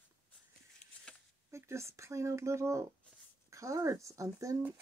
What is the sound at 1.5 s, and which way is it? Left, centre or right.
Speech, right.